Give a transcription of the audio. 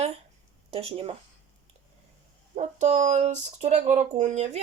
Też nie ma. No to z którego roku nie wiem.